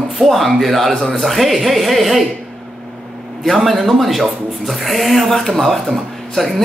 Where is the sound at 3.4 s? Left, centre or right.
Centre.